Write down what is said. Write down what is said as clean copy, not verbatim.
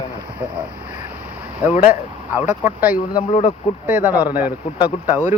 ഇവിടെ അവിടെ കൊട്ട, ഇവിടെ നമ്മളിവിടെ കുട്ട ഏതാണ് പറയുന്നത്? കുട്ട കുട്ട. ഒരു.